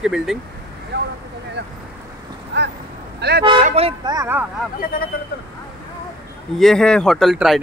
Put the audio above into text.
की बिल्डिंग। ये है होटल ट्राइडेंट।